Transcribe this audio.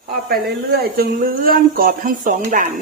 ทอดไปเรื่อยๆจนเหลืองกรอบทั้งสองด้าน